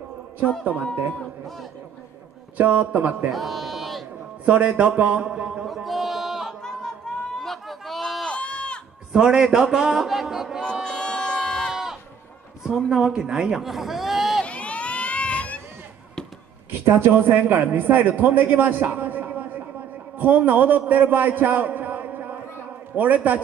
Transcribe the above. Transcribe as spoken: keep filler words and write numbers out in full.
ちょっと待って。ちょっと待って。それどこ？それどこ？そんなわけないやん。北朝鮮からミサイル飛んできました。こんな踊ってる場合ちゃう。俺たち。